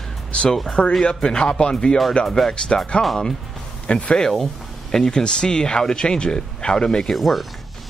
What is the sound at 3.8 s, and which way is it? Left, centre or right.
Speech, left.